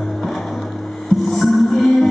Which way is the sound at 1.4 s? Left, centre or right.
Centre.